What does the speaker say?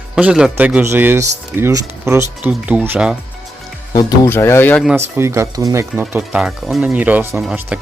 Może dlatego, że jest już po prostu duża. No duża, ja jak na swój gatunek, no to tak, one nie rosną aż tak.